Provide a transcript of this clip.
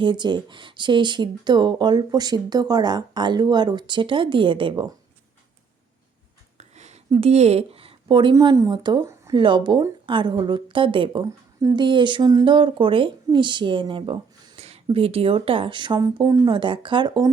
ভেজে সেই সিদ্ধ, অল্প সিদ্ধ করা আলু আর উচ্ছেটা দিয়ে দেব। দিয়ে পরিমাণ মতো লবণ আর হলুদটা দেব। দিয়ে সুন্দর করে মিশিয়ে নেব। ভিডিওটা সম্পূর্ণ দেখার।